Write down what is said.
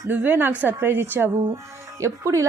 నువ్వే నాకు సర్ప్రైజ్ ఇచ్చావు. ఎప్పుడు ఇలా.